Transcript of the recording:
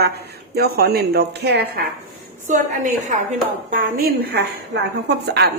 เดี๋ยวขอเน้นดอกแคค่ะ ส่วนอันนี้ค่ะพี่น้องปลานิ่นค่ะล้างทำความสะอาด